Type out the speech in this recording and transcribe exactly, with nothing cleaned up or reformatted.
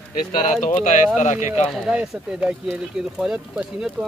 इस तरह तो होता है इस तरह के काम। खुदा से पैदा किए, लेकिन खौलत पसीना तो।